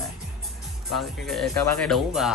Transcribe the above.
Các bác cái đấu vào.